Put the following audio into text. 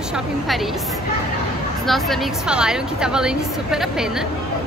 Shopping Paris. Os nossos amigos falaram que tá valendo super a pena.